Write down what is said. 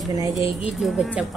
बनाई जाएगी। जो बच्चा।